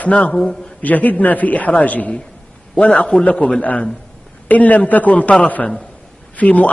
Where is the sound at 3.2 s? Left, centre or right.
Left.